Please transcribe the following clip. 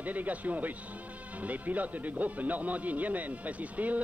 Délégation russe. Les pilotes du groupe Normandie-Niemen, précise-t-il,